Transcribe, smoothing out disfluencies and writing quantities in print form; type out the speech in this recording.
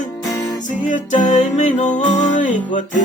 เสียใจไม่น้อยกว่าเธอ